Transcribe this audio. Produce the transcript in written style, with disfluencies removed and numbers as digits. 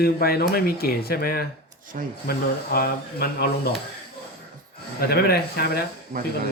ลืมไปน้องไม่มีเกรดใช่ไหมอะ ใช่ มันโดนมันเอาลงดอกแต่ไม่เป็นไรช้าไปแล้ว มา พี่ก็